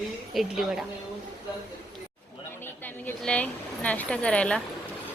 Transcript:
इडली वडा. आणि इथं आम्ही घेतलाय नाश्ता करायला.